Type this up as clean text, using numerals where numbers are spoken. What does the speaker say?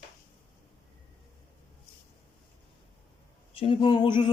Şimdi bunun ucuzu.